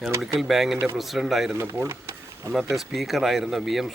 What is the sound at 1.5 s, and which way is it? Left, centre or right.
Speech, right.